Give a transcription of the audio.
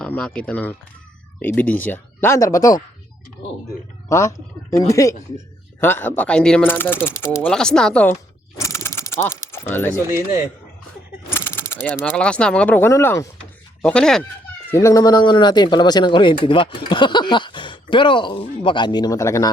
Makita ng may ebidensya. Naandar ba to? Oo. Ha? Hindi. Ha? Baka hindi naman naandar to. Oh, malakas na to. Ah, malay niyo. Gasolina eh. Ayan, mga kalakas na mga bro. Ganun lang. Okay na yan. Yun lang naman ang ano natin, palabasin ng kuryente, di ba? Pero baka hindi naman talaga na.